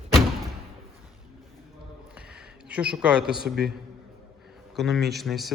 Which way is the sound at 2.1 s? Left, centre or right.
Centre.